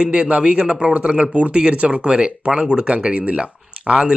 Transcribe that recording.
നവീകരണ പ്രവർത്തനങ്ങൾ പൂർത്തീകരിച്ചവർക്ക് വരെ പണം കൊടുക്കാൻ കഴിയുന്നില്ല. ആ.